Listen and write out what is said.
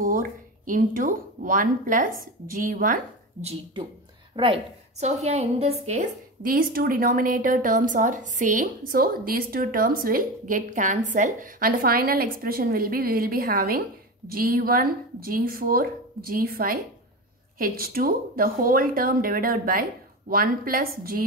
Into 1 plus G1 G2. Right. So here in this case, these two denominator terms are same. So these two terms will get cancelled and the final expression will be, we will be having G1, G4, G5, H2, the whole term divided by 1 plus G.